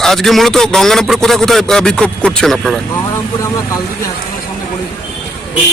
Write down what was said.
আজকে মূলত গঙ্গারামপুরে কোথায় কোথায় বিক্ষোভ করছেন আপনারা? গঙ্গারামপুরে আমরা কালদিঘি হাসপাতালের সামনে করেছি।